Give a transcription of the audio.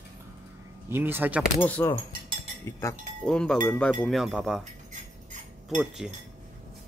이미 살짝 부었어. 이 딱 오른발 왼발 보면 봐봐, 부었지.